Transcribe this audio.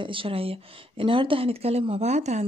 الشرعية. النهاردة هنتكلم مع بعض عن.